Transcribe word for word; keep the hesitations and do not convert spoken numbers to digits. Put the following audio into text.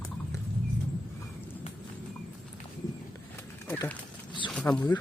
এটা চোরা ময়ূর।